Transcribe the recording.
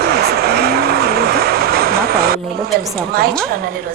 ఈ రోజు మా కాలనీలో చూసారు కదా.